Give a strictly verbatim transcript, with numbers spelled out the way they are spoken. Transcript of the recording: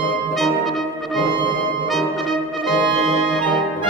(no speech)